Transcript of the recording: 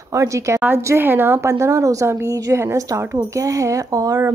और जी क्या आज जो है ना 15 रोज़ा भी जो है ना स्टार्ट हो गया है और।